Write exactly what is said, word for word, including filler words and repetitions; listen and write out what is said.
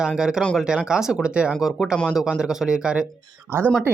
அங்கே இருக்கிறவங்கள்ட்ட எல்லாம் காசு கொடுத்து அங்கே ஒரு கூட்டமாக வந்து உட்காந்துருக்க சொல்லியிருக்காரு. அது மட்டும்.